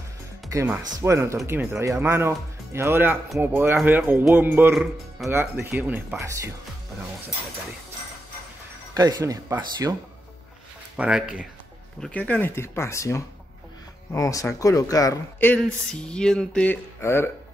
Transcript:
¿Qué más? Bueno, el torquímetro ahí a mano. Y ahora, como podrás ver, acá dejé un espacio. Ahora vamos a sacar esto. Acá dejé un espacio. ¿Para qué? Porque acá en este espacio vamos a colocar el siguiente, a ver.